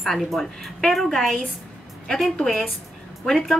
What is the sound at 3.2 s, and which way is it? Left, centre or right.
Speech, centre.